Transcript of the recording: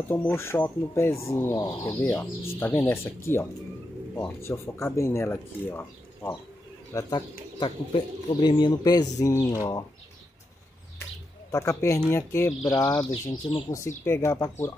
Tomou choque no pezinho, ó. Quer ver, ó? Você tá vendo essa aqui, ó? Ó, deixa eu focar bem nela aqui, ó. Ó, ela tá com probleminha no pezinho, ó. Tá com a perninha quebrada, gente. Eu não consigo pegar pra curar.